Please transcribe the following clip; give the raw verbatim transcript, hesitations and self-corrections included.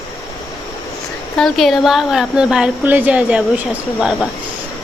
কালকে এরা বারবার আপনার ভাইয়ের কুলে যায় যায় বসে আসলো বারবার।